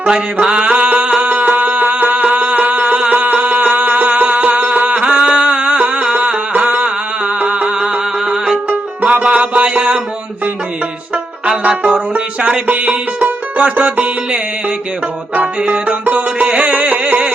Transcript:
ভাই ভাই, মা বাবা এমন জিনিস, আল্লাহ করুনি সার্ভিস, কষ্ট দিলে কেহ তাদের অন্তরে।